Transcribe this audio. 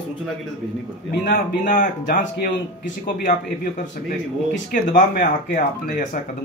सूचना के लिए तो भेजनी पड़ती है। बिना जांच किए उन किसी को भी आप एपीओ कर सकते हैं। किसके दबाव में आके आपने ऐसा कदम?